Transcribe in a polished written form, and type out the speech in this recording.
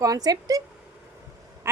Concept.